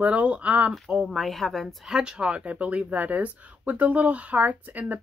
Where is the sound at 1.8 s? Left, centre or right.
Centre; by 4.9 s right.